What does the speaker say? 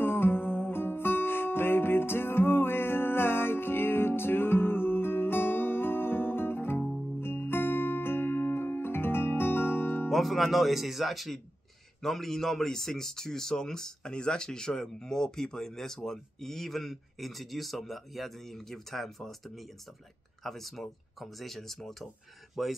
Baby, do it like you do. One thing I noticed is actually, he normally sings two songs, and he's actually showing more people in this one. He even introduced some that he hasn't even given time for us to meet and stuff, like having small conversation, small talk. But he's